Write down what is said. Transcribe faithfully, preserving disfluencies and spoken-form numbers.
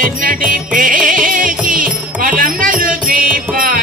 నడిపేకి బలం నలుద్వీప.